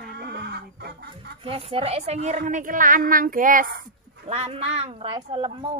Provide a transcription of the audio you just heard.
Guys, jereke sing ireng niki lanang, guys. Lanang, ra iso lemu.